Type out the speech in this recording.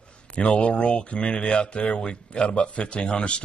You know, a little rural community out there. We got about 1,500 students.